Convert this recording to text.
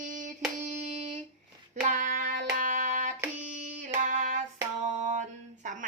ที ลา ลา ที ลา ซอน ซ้ำใหม่